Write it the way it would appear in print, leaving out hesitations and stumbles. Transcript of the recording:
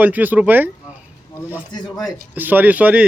25 रुपये. 35 रुपये. Sorry sorry.